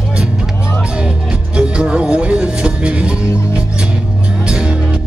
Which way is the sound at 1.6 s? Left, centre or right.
Centre.